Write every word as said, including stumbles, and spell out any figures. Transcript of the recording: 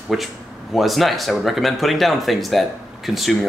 Which was nice. I would recommend putting down things that consume your